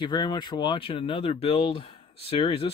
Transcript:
Thank you very much for watching another build series. This